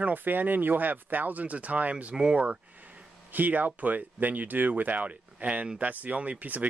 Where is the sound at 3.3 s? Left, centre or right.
Right.